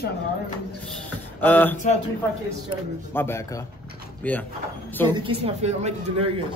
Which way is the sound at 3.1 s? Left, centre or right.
Centre.